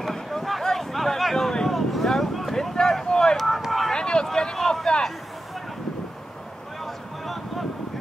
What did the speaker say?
Nice done, Billy. Now hit that boy. Daniels, get him off that.